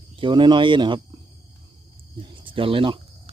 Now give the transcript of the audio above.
เจียวน้อยๆนะครับ สุดยอดเลยเนาะ